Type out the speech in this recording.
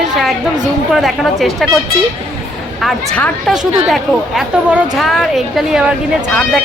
একদম জুম করে দেখানোর চেষ্টা করছি। আর ঝাড়টা শুধু দেখো, এত বড় ঝাড়, একডালিয়া এভারগ্রিনের ঝাড়।